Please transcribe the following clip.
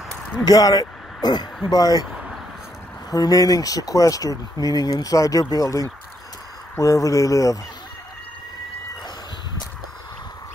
Got it by remaining sequestered, meaning inside their building, wherever they live.